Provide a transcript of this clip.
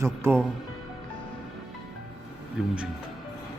작다. 이 움직인다.